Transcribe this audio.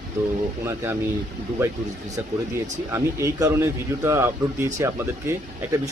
তো ওনাকে আমি Dubai tourist visa করে দিয়েছি। আমি এই কারণে ভিডিওটা আপলোড দিয়েছি আপনাদেরকে একটা বিষয়।